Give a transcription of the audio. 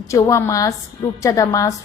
চৌয়া মাছ, রূপচাঁদা মাছ।